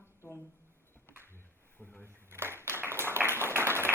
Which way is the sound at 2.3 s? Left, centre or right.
Right.